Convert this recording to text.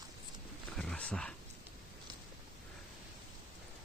Краса.